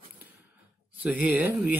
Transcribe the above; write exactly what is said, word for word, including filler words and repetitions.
So here we